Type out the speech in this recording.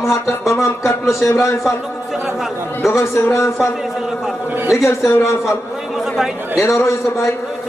Ba ma am kàttanu Cheikh Ibrahima Fall, dogal Cheikh Ibrahima Fall, liggéeyal Cheikh Ibrahima Fall. Nee na royu sa baay.